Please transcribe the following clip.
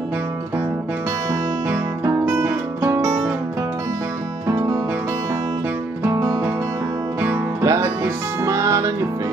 Like you smile in your face.